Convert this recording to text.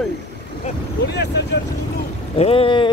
Ehi!